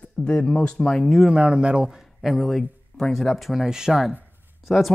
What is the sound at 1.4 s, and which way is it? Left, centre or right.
Speech, centre.